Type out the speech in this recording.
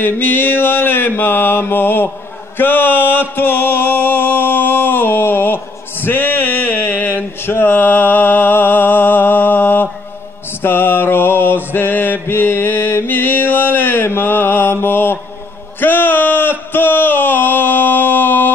Milale mamo, като сенча. Старост де би, милале мамо, като.